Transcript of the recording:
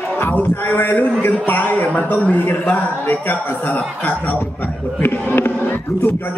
เอาใจวัยรุ่นกันไปมันต้องมีกันบ้างนะครับสลับคละเคล้ากันไปบทเพลงลูกทุ่งย้อน